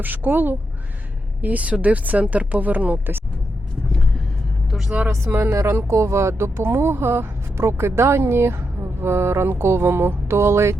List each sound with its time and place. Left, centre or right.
0.0 s speech: right
5.0 s speech: right